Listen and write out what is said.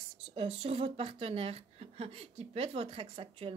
sur votre partenaire, qui peut être votre ex actuellement.